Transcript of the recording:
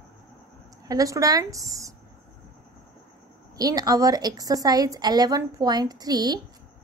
Hello students, in our exercise 11.3.